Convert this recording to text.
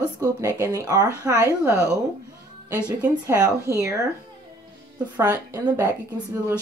A scoop neck, and they are high-low, as you can tell here. The front and the back, you can see the little